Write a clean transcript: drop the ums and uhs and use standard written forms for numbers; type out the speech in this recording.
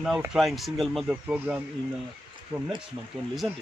Now trying single mother program in from next month only, isn't it?